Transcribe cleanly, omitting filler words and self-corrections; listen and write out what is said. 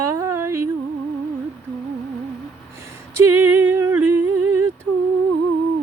Yu Du, Chi Li Tu.